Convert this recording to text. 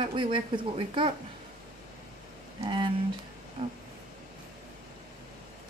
But we work with what we've got, and oh.